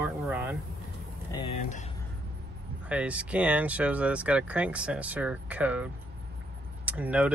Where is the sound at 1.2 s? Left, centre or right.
Centre.